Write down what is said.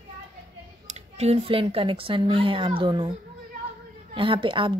Twin flame connection में है आप दोनों। यहाँ पे आप।